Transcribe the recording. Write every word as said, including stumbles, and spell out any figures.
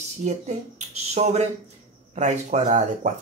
siete sobre raíz cuadrada de cuatro.